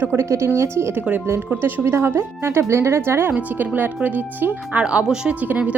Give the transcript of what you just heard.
করে কেটে নিয়েছি, এতে করে ব্লেন্ড করতে সুবিধা হবে। একটা ব্লেন্ডারের জারে আমি চিকেনগুলো অ্যাড করে দিচ্ছি। আর অবশ্যই চিকেনের ভিতর।